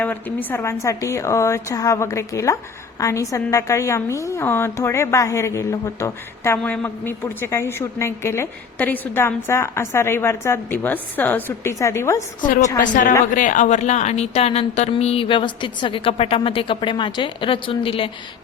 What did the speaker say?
वरती मी सर्वांसाठी चहा वगैरे केला आणि संध्याकाळी आम्ही थोडे बाहेर गेलो होतो, त्यामुळे मग मी पुढचे काही शूट नाही केले. तरीसुद्धा आमचा असा रविवारचा दिवस, सुट्टीचा दिवस खूप छान सर्व पसारा गेला. वगैरे आवरला आणि त्यानंतर मी व्यवस्थित सगळे कपाटामध्ये कपडे माझे रचून दिले.